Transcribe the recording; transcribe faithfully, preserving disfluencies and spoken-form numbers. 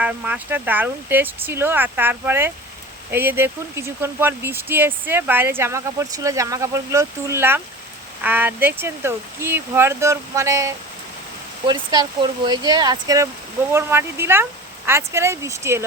আর মাছটা দারুণ টেস্ট ছিল। আর তারপরে এই যে দেখুন কিছুক্ষণ পর বৃষ্টি এসছে, বাইরে জামা কাপড় ছিল, জামা কাপড়গুলো তুললাম। আর দেখছেন তো কি ঘর দোর মানে পরিষ্কার করব। এই যে আজকের গোবর মাটি দিলাম, আজকের এই বৃষ্টি এলো।